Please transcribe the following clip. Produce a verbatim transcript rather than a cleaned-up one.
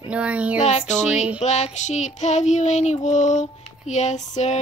You wanna hear a Black sheep, story? black sheep, have you any wool? Yes, sir.